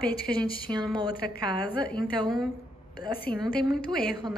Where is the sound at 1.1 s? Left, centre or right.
Left.